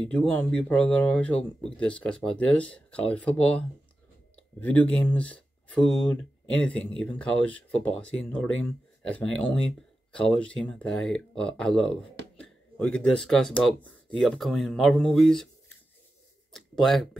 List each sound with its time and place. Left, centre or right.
0.0 s speech: centre
16.5 s speech: centre